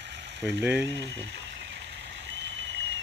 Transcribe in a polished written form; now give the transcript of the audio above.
ឃើញលេងបងប្អូន។